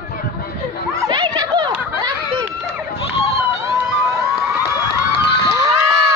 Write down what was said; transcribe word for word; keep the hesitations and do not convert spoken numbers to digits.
এই কাকু।